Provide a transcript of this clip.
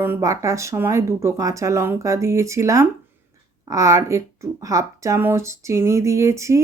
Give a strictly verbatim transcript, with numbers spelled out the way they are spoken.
Butter সময় দুটো কাঁচা লঙ্কা দিয়েছিলাম, আর একটু হাফ চামচ চিনি দিয়েছি।